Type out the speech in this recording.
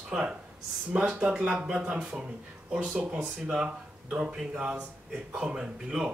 Subscribe, smash that like button for me. Also consider dropping us a comment below.